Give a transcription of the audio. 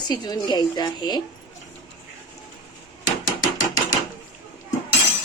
शिजवून घ्यायचं आहे.